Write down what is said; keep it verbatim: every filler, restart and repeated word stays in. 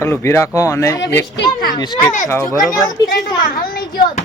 ઊભી રાખો અને એક બિસ્કિટ ખાઓ, બરોબર? હાલ નહીં ગયો.